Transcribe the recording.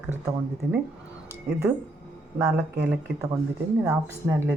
ಸಕ್ಕರೆ ತೊಗೊಂಡಿದ್ದೀನಿ. ಇದು 4 ಏಲಕ್ಕಿ ತೊಗೊಂಡಿದ್ದೀನಿ. ಆಪ್ಷನಲ್.